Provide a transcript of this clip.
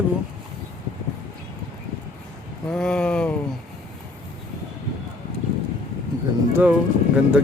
Wow. Ganda oh. Ganda.